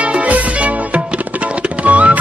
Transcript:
(no speech)